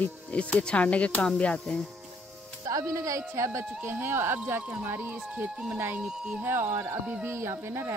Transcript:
इसके छाड़ने के काम भी आते हैं। तो अभी ना गाइस 6 बज चुके हैं और अब जाके हमारी इस खेत की मनाई निपटी है। और अभी भी यहाँ पे ना।